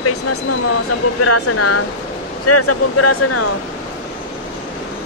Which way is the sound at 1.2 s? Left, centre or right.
Left.